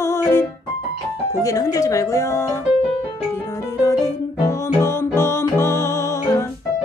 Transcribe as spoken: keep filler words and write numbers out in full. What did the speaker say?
고개는 흔들지 말고요. 리라리라린 빰빰빰빰.